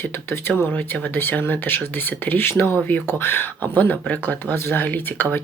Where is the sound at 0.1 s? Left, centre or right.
Left.